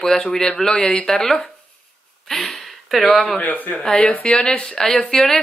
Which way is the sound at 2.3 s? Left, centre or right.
Centre.